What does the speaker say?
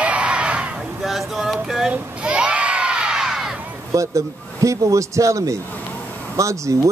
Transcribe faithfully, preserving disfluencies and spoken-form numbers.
Are you guys doing okay? Yeah! But the people was telling me, Muggsy,